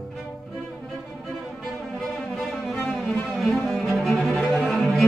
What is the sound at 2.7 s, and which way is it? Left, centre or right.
Music, centre.